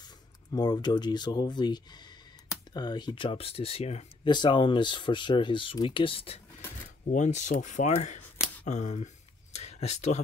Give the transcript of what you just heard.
More of Joji, so hopefully he drops this year. This album is for sure his weakest one so far. I still have